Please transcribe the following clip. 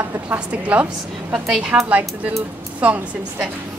The plastic gloves, but they have like the little thongs instead.